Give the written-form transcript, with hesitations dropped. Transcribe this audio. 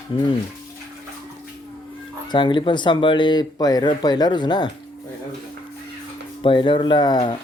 चांगली पण सांभाळली. पहिला रोज ना, पहिल्यावरला.